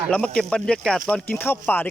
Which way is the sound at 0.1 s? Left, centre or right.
Centre.